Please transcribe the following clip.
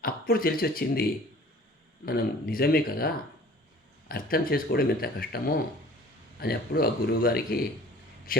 అప్పుడు తెలిసి వచ్చింది, మనం నిజమే కదా, అర్థం చేసుకోవడం ఎంత కష్టమో అని. అప్పుడు ఆ గురువుగారికి.